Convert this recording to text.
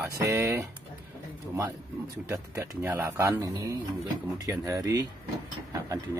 AC, cuma sudah tidak dinyalakan ini, mungkin kemudian hari akan dinyalakan.